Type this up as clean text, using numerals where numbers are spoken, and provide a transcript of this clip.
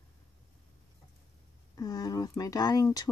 And with my dotting tool,